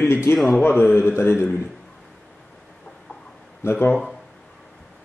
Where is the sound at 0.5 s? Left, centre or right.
Left.